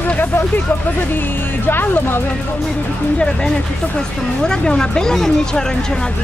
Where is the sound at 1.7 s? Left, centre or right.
Left.